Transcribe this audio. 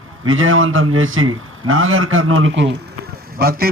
విజయవంతం చేసి నాగర్ కర్నూలుకు భక్తి.